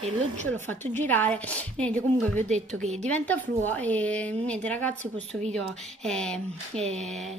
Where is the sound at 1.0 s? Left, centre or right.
Centre.